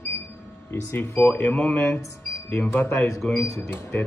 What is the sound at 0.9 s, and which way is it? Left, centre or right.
Speech, left.